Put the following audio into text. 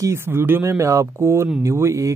की इस वीडियो में मैं आपको न्यू एक